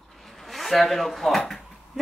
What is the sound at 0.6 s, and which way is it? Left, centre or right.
Speech, centre.